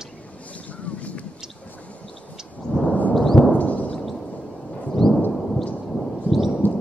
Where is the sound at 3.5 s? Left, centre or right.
Left.